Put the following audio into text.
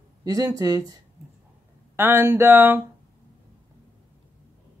Isn't it? And